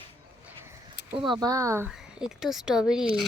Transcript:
ও বাবা, এই তো স্ট্রবেরি।